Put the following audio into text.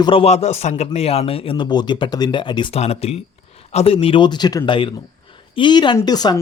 തീവ്രവാദ സംഘടനയാണ് എന്ന് ബോധ്യപ്പെട്ടതിന്റെ അടിസ്ഥാനത്തിൽ അത് നിരോധിച്ചിട്ടുണ്ടായിരുന്നു. ഈ രണ്ട്